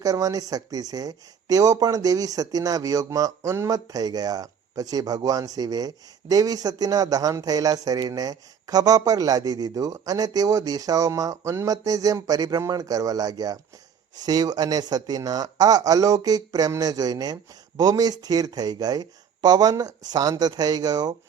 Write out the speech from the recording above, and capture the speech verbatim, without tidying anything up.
કરવાની શક્તિ છે, તેઓ પણ દેવી સતીના વિયોગમાં ઉન્મત્ત થઈ ગયા. પછી ભગવાન શિવે દેવી સતીના દહન થયેલા શરીરને ખભા પર લાદી દીધું અને તેઓ દિશાઓમાં ઉન્મત્તની જેમ પરિભ્રમણ કરવા લાગ્યા. શિવ અને સતીના આ અલૌકિક પ્રેમને જોઈને ભૂમિ સ્થિર થઈ ગઈ, પવન શાંત થઈ ગયો.